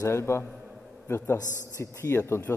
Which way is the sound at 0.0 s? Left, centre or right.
Left.